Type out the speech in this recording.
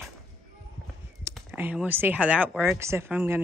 And we'll see how that works, if I'm going